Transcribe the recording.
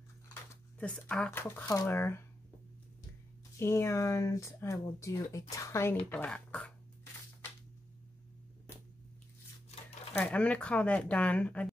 This aqua color, and I will do a tiny black. All right, I'm going to call that done.